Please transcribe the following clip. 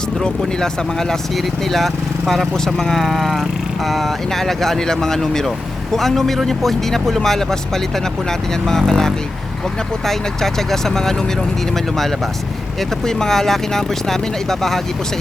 Draw po nila sa mga last hirit nila para po sa mga inaalagaan nilang mga numero. Kung ang numero niyo po hindi na po lumalabas, palitan na po natin yan, mga kalaki. Huwag na po tayo nagtsatsaga sa mga numero hindi naman lumalabas. Ito po yung mga lucky numbers namin na ibabahagi po sa